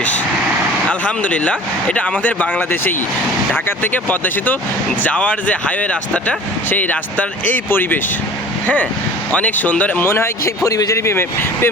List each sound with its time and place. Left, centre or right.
0.9 s speech: left
10.0 s speech: left
10.6 s speech: left
10.9 s speech: left